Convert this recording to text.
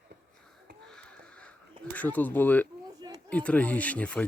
Так що тут були і трагічні події.